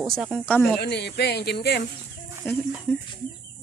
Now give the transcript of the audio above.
Sa akong kamot. Ni Ipe, kim kim.